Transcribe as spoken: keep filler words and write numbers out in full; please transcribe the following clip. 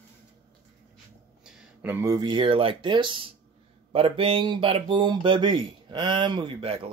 I'm gonna move you here like this. Bada bing, bada boom, baby. I move you back a little.